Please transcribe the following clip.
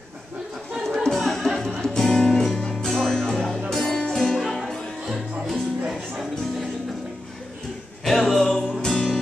Hello.